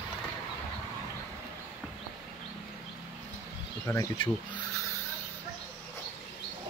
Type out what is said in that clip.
এখানে কিছু।